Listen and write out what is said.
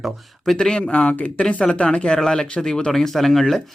അപ്പോൾ ഇത്രയും സ്ഥലത്താണ് കേരള, ലക്ഷദ്വീപ് തുടങ്ങിയ സ്ഥലങ്ങളിൽ.